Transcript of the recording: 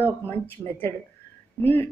ఒక మంచి మెథడ్.